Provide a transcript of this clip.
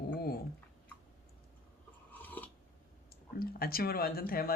아침으로 완전 대마.